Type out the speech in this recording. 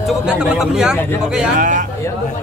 Cukup ya teman-teman ya. Oke ya.